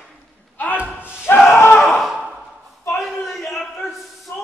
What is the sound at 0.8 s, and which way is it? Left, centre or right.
Slam, centre.